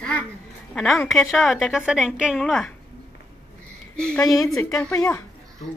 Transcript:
À nó khé saoแต่ก็แสดงเก่งluôn có những sự căng bây giờ.